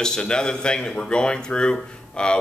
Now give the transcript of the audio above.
Just another thing that we're going through.